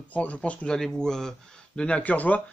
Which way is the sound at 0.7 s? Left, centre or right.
Centre.